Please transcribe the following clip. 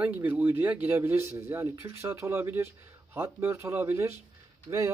Herhangi bir uyduya girebilirsiniz. Yani TürkSat olabilir, Hotbird olabilir veya